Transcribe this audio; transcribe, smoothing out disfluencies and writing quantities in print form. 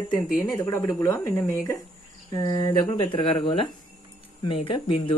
පැත්තෙන් තියෙන්නේ. එතකොට අපිට පුළුවන් මෙන්න මේක දකුණු පැත්තට කරකවලා මේක බිංදුව.